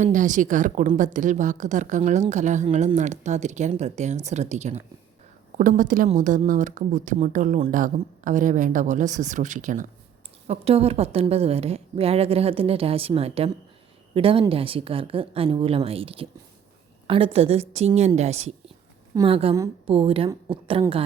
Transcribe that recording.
രാശിക്കാർ കുടുംബത്തിൽ വാക്കുതർക്കങ്ങളും കലഹങ്ങളും നടത്താതിരിക്കാൻ പ്രത്യേകം ശ്രദ്ധിക്കണം. കുടുംബത്തിലെ മുതിർന്നവർക്ക് ബുദ്ധിമുട്ടുകൾ ഉണ്ടാകും. അവരെ വേണ്ട പോലെ ശുശ്രൂഷിക്കണം. ഒക്ടോബർ 19 വരെ വ്യാഴഗ്രഹത്തിന്റെ രാശിമാറ്റം ഇടവൻ രാശിക്കാർക്ക് അനുകൂലമായിരിക്കും. അടുത്തത് ചിങ്ങൻ രാശി. മകം, പൂരം, ഉത്രം.